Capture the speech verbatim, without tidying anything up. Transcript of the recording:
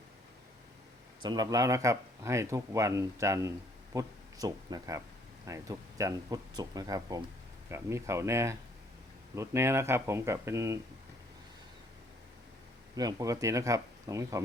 สำหรับแล้วนะครับให้ทุกวันจันทร์พุธศุกร์นะครับ ให้ทุกจันทร์พุธศุกร์นะครับ ผมก็มีเข่าแน่ หลุดแน่นะครับ ผมก็เป็น เรื่องปกตินะครับตรงนี้เขา